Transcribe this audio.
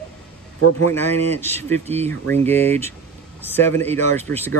4.9 inch, 50 ring gauge, $7 to $8 per cigar.